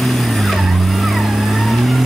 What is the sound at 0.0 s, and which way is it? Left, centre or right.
Vehicle, centre.